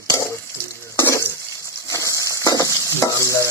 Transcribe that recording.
লাল।